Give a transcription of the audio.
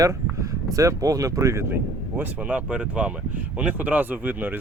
Це повнопривідний. Ось вона перед вами. У них одразу видно.